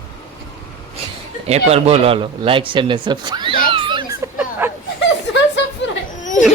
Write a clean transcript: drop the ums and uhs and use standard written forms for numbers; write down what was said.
એકવાર બોલો, હાલો, like, share ને સબસ્ક્રાઈબ. લાઈક અને સબસ્ક્રાઇબ.